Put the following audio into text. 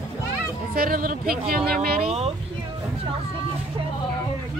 Is that a little pig down there, Maddie? Oh, cute, Chelsea.